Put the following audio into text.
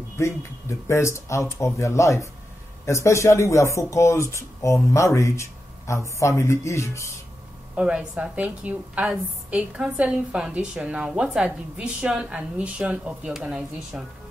Bring the best out of their life. Especially we are focused on marriage and family issues. All right, sir, thank you. As a counseling foundation now, what are the vision and mission of the organization?